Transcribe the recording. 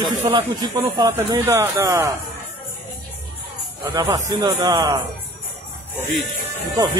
Eu quis falar contigo para não falar também da vacina da Covid. Do Covid.